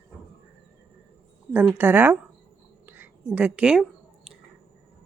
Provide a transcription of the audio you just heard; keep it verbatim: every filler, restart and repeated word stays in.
ನಂತರ ಇದಕ್ಕೆ.